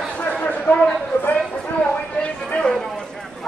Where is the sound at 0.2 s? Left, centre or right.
Left.